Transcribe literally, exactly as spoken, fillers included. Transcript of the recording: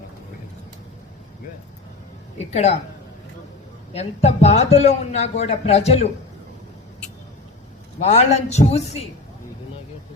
ఇక్కడ ఎంత బాధలో ఉన్నా కూడా ప్రజలు వాళ్ళని చూసి.